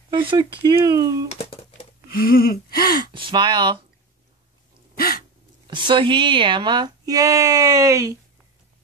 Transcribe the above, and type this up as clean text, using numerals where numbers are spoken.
That's so cute. Smile. So here, Emma. Yay!